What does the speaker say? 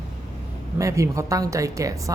แม่พิมพ์เขาตั้งใจแกะ